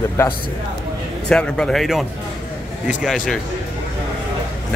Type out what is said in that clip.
The best. What's happening, brother? How you doing? These guys are.